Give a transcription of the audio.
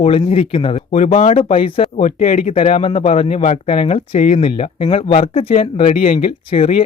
ഒളിഞ്ഞിരിക്കുന്നത്. ഒരുപാട് പൈസ ഒറ്റയടിക്ക് തരാമെന്ന് പറഞ്ഞ് വാഗ്ദാനങ്ങൾ ചെയ്യുന്നില്ല. നിങ്ങൾ വർക്ക് ചെയ്യാൻ റെഡിയെങ്കിൽ ചെറിയ